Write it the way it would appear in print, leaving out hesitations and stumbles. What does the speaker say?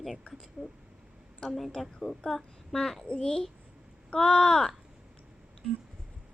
แต่ ก็แมงตะคูก็มะลิ ก็